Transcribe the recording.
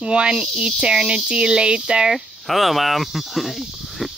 One eternity later. Hello, Mom. Hi.